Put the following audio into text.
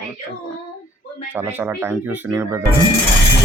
చాలా చాలా thank you Sunil brother.